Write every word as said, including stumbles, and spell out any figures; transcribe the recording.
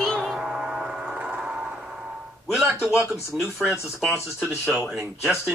We'd like to welcome some new friends and sponsors to the show, and just in